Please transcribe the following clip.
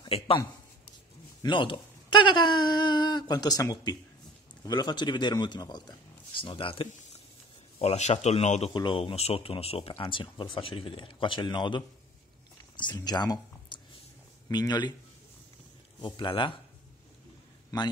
E pam! Nodo! Ta-da-da! Quanto siamo P? Ve lo faccio rivedere un'ultima volta. Snodate. Ho lasciato il nodo, quello uno sotto, uno sopra. Anzi no, ve lo faccio rivedere. Qua c'è il nodo. Stringiamo. Mignoli. Oplà. Mani.